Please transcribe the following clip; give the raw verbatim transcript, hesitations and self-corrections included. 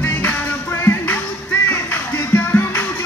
They got a brand new dance. You gotta move.